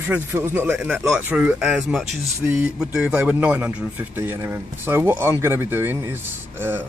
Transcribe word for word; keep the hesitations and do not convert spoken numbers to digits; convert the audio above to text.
Filter's not letting that light through as much as the would do if they were nine hundred and fifty nanometers. So what I'm gonna be doing is uh,